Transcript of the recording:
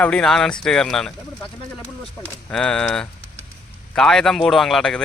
அப்படின்னு நான் நினச்சிட்டு இருக்கிறேன் நான். எப்படி பச்சை மஞ்சள் எப்படி லூஸ் பண்ணுறது? ஆ, காயை தான் போடுவாங்களாட்டக்குது.